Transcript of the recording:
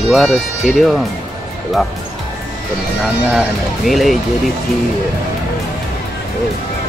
Luar stadium setelah kemenangan milik JDT. Oh.